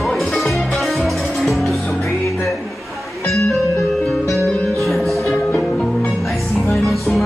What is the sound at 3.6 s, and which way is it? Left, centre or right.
Music, left.